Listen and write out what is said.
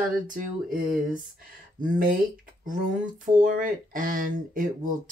Got to do is make room for it and it will